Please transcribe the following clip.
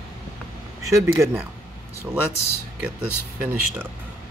Should be good now. So let's get this finished up.